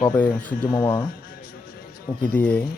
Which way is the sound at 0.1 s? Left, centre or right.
Centre.